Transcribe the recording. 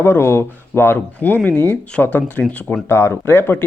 ఎవరో వారు భూమిని స్వతంత్రించుకుంటారు. రేపటి.